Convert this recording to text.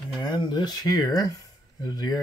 And this here is the